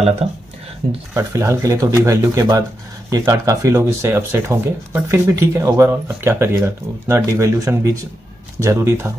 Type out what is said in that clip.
था, बट फिलहाल के लिए तो डीवैल्यू के बाद ये कार्ड काफ़ी लोग इससे अपसेट होंगे, बट फिर भी ठीक है ओवरऑल। अब क्या करिएगा, तो उतना डिवैल्यूएशन भी जरूरी था।